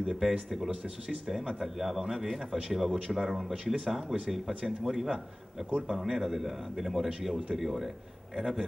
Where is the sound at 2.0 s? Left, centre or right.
Right.